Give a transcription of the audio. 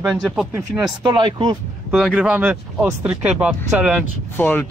Będzie pod tym filmem 100 lajków, to nagrywamy ostry kebab challenge.